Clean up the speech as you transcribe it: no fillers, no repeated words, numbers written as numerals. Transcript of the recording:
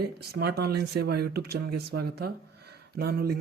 Smart online ಸೇವಾ YouTube ಚಾನಲ್ಗೆ ಸ್ವಾಗತ. ನಾನು.